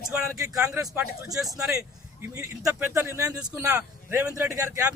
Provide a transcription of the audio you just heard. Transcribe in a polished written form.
Congress party కృషి చేస్తుందని ఇంత పెద్ద నిర్ణయం తీసుకున్న రేవంత్ రెడ్డి గారి.